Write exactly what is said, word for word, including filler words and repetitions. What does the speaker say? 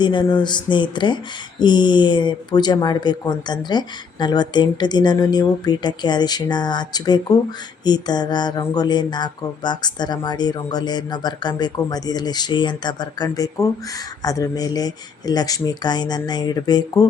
ದಿನವೂ ಸ್ನೇಹಿತರೆ, ಈ ಪೂಜೆ ಮಾಡಬೇಕು ಅಂತಂದರೆ ನಲವತ್ತೆಂಟು ದಿನವೂ ನೀವು ಪೀಠಕ್ಕೆ ಅರಿಶಿಣ ಹಚ್ಚಬೇಕು. ಈ ಥರ ರಂಗೋಲಿ ನಾಲ್ಕು ಬಾಕ್ಸ್ ಥರ ಮಾಡಿ ರಂಗೋಲಿಯನ್ನು ಬರ್ಕೊಬೇಕು. ಮಧ್ಯದಲ್ಲಿ ಶ್ರೀ ಅಂತ ಬರ್ಕೊಬೇಕು. ಅದ್ರ ಮೇಲೆ ಲಕ್ಷ್ಮೀ ಕಾಯಿನನ್ನು ಇಡಬೇಕು.